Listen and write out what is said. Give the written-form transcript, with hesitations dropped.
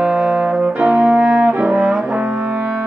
(no speech)